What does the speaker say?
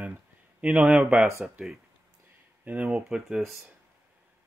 And you don't have a BIOS update. And then we'll put this.